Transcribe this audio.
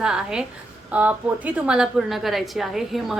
आहे. पोथी तुम्हाला पूर्ण करायची आहे, हे.